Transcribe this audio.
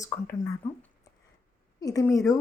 చేసుకుంటున్నాను. ఇది మీరు.